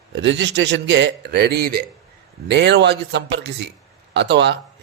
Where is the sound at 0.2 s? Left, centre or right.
Right.